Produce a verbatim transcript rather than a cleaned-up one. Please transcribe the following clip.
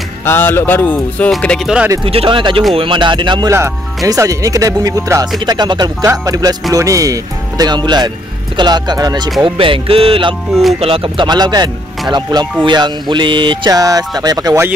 Ah, lot baru. So kedai kita orang ada tujuh cawangan kat Johor. Memang dah ada nama lah. Jangan risau je, ini kedai Bumi Putra. So kita akan bakal buka pada bulan sepuluh ni, pertengahan bulan. So kalau akak kalau nak cari power bank ke lampu, kalau akak buka malam kan, nak lampu-lampu yang boleh cas, tak payah pakai wire.